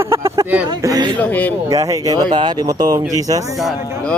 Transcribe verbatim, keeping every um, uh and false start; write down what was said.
Master. Ang Elohim. Gahi kay bata, di mo tong Jesus. Lord.